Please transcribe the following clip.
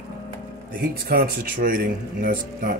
The heat's concentrating, and that's not